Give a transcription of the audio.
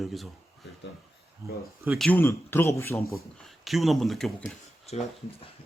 여기서. 일단 그래서 기운은 들어가 봅시다 한번. 기운 한번 느껴보게. 제가 좀.